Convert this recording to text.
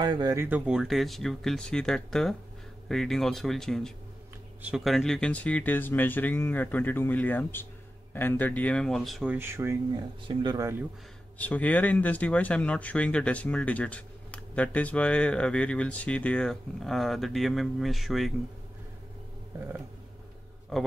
I vary the voltage, you will see that the reading also will change. So currently you can see it is measuring 22 milliamps, and the DMM also is showing similar value. So here in this device I'm not showing the decimal digits. That is why where you will see the DMM is showing a